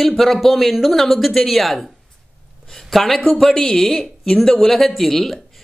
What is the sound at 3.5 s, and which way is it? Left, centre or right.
Speech, centre.